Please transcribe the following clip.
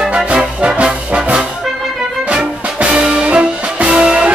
(no speech)